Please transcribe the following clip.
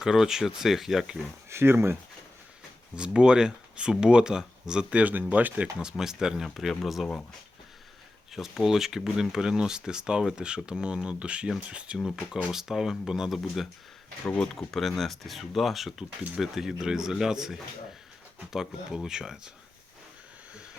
Коротше, цих, як його, фірми в зборі, субота, за тиждень, бачите, як у нас майстерня преобразувалась. Зараз полочки будемо переносити, ставити, ще тому, ну, дош'єм цю стіну поки оставимо, бо треба буде проводку перенести сюди, ще тут підбити гідроізоляцію. Отак от виходить.